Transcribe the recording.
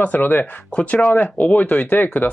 ますので、こちらはね、覚えておいてください。